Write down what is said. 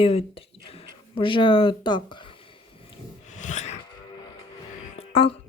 Дивитись. Може, так. Ах.